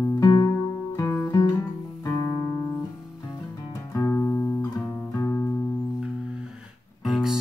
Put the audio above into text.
Ik